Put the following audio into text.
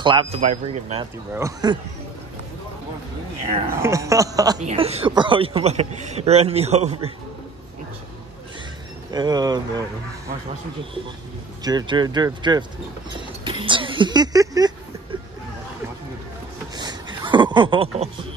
Clapped by freaking Matthew, bro. Bro, you might run me over. Oh no. Watch me get Drift, drift, drift, drift.